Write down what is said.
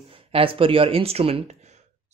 as per your instrument.